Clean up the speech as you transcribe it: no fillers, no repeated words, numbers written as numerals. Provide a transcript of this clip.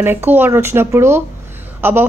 ఎక్కువ వాటర్ వచ్చినప్పుడు అబౌవ్.